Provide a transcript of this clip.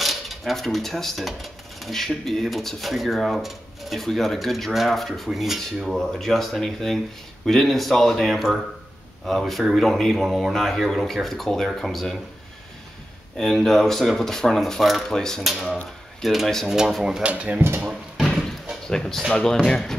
After we test it, we should be able to figure out if we got a good draft or if we need to adjust anything. We didn't install a damper. We figured we don't need one when we're not here. We don't care if the cold air comes in. And we still got to put the front on the fireplace and get it nice and warm for when Pat and Tammy come up. So they can snuggle in here?